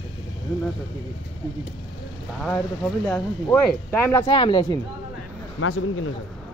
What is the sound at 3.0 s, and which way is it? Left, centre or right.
Speech, centre.